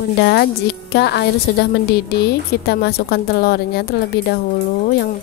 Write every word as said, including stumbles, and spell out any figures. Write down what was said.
Bunda, jika air sudah mendidih, kita masukkan telurnya terlebih dahulu yang